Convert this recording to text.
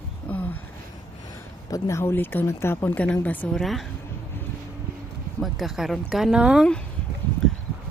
Oh. Pag nahuli kang nagtapon ka ng basura, magkakaroon ka ng